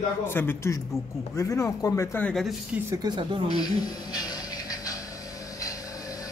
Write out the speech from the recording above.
Ça me touche beaucoup. Revenons encore maintenant, regardez ce que ça donne aujourd'hui.